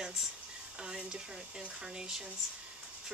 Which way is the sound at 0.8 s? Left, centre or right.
Centre.